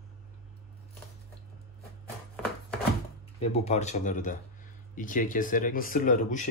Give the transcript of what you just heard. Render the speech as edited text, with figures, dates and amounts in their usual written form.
Ve bu parçaları da ikiye keserek mısırları bu şekilde.